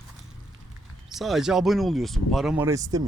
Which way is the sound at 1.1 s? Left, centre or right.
Centre.